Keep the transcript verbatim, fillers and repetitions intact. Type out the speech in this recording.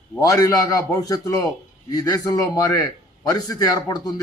వారిలాగా భవిష్యత్తులో ఈ దేశంలో మారే పరిస్థితి ఏర్పడుతుంది.